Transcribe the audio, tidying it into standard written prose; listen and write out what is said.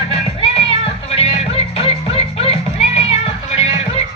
Vadivel.